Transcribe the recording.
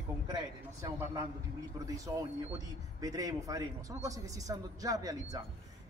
Concrete, non stiamo parlando di un libro dei sogni o di vedremo, faremo, sono cose che si stanno già realizzando.